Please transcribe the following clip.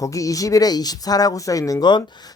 거기 21에 24라고 써 있는 건